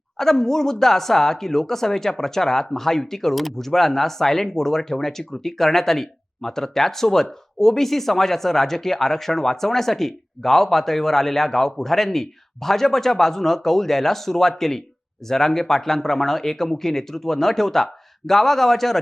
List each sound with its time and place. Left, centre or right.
0.2 s a man's voice: centre